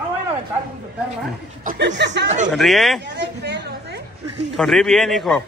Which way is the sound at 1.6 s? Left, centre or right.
Right.